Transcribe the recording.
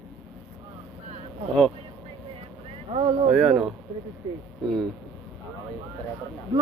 Oh. Ayan oh. 350.